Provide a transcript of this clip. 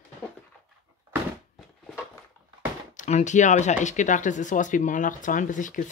Und hier habe ich ja echt gedacht, das ist sowas wie Mal nach Zahlen, bis ich gesehen